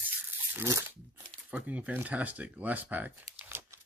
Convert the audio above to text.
It looks fucking fantastic. Last pack.